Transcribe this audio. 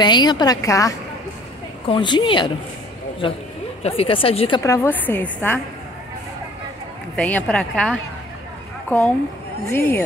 Venha pra cá com dinheiro. Já fica essa dica pra vocês, tá? Venha pra cá com dinheiro.